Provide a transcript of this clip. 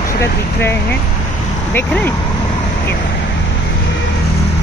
खूबसूरत दिख रहे हैं, देख रहे हैं।